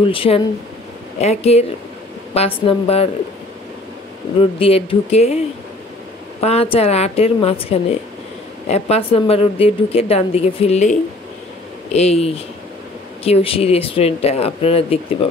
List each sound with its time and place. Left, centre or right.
0.0 s speech: left
4.6 s speech: left
6.4 s speech: left